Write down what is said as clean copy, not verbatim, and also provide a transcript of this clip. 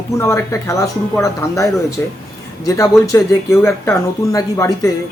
নতুন আবার একটা খেলা শুরু করার ধান্দায় রয়েছে, যেটা বলছে যে কেউ একটা নতুন নাকি বাড়িতে।